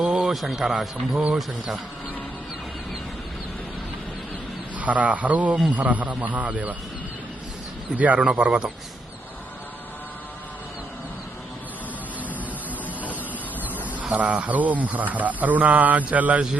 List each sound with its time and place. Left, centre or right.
0.0 s a sound: centre
0.3 s speech: centre
1.1 s a man's voice: centre
4.8 s a man's voice: right
7.9 s a man's voice: right
8.2 s speech: centre
13.6 s a sound: right
14.0 s a man's voice: right